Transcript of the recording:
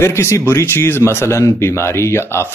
अगर किसी बुरी चीज मसलन बीमारी या आफत।